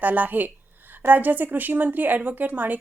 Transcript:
आला आहे. राज्याचे कृषी मंत्री ॲडव्होकेट माणिक.